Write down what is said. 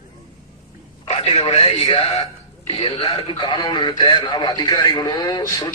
ಪಾಟೀಲ್ ಅವರೇ, ಈಗ ಎಲ್ಲಾರ್ಗು ಕಾನೂನು ಇರುತ್ತೆ. ನಾವು ಅಧಿಕಾರಿಗಳು.